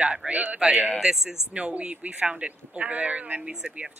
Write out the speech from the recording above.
That, right? But this is, no, we found it over there, and then we said we have to.